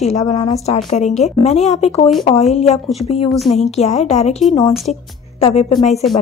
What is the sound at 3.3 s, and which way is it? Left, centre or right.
Speech, centre.